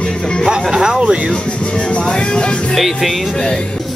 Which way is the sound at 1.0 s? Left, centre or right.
Right.